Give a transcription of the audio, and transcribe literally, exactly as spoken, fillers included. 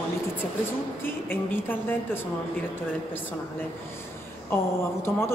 Letizia Presutti e in Vitaldent sono il direttore del personale. Ho avuto modo